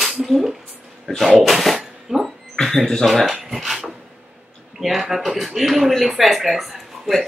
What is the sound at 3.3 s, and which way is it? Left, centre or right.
Speech, centre.